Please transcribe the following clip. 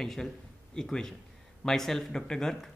Differential equation. Myself Dr. Garg.